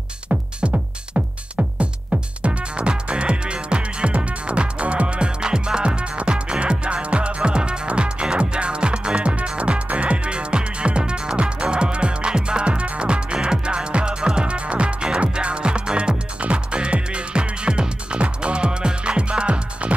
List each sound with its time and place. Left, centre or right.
0.3 s music: right